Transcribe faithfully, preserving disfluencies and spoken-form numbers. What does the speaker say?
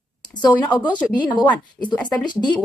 So, you know, our goal should be, number one, is to establish the